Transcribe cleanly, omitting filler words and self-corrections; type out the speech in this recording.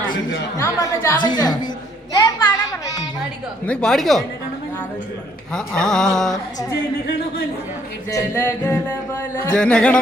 ഞാൻ പറഞ്ഞ. നീ പാടിക്കോ. ആ ആ ആ. ജനഗണ. ജനഗണ.